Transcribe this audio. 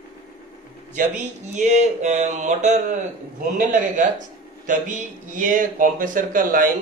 जब भी ये मोटर घूमने लगेगा तभी ये कंप्रेसर का लाइन।